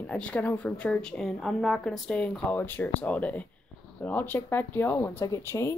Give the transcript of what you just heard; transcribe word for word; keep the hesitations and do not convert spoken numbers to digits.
I just got home from church, and I'm not gonna stay in college shirts all day. But I'll check back to y'all once I get changed.